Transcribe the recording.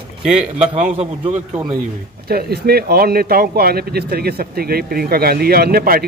कि लखनऊ से पूछो कि क्यों नहीं हुई। अच्छा, इसमें और नेताओं को आने पे जिस तरीके से सख्ती गई, प्रियंका गांधी या अन्य पार्टी।